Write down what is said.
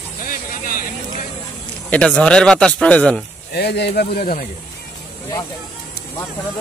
এটা ঝড়ের বাতাস প্রয়োজন। এই যে এইভাবে।